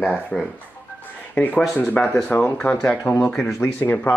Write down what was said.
Bathroom. Any questions about this home, contact Homelocators Leasing and